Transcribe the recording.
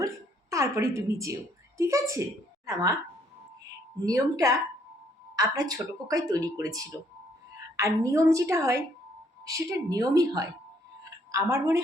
তারপরে তুমি যেও, ঠিক আছে? না মা, নিয়মটা আপনার ছোট খোকাই তৈরি করেছিল, আর নিয়ম যেটা হয় সেটা নিয়মই হয়। আমার মনে।